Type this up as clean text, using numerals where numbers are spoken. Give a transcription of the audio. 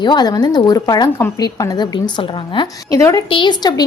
அதை வந்து இந்த ஒரு பழம் கம்ப்ளீட் பண்ணுது அப்படின்னு சொல்கிறாங்க. இதோட டேஸ்ட்.